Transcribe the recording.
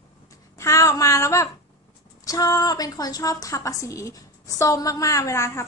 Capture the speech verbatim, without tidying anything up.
ทาออกมาแล้วแบบ ชอบเป็นคนชอบทาปะสีส้มมากๆ เวลาทา